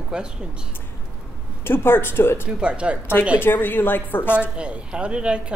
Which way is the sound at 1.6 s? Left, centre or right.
Left.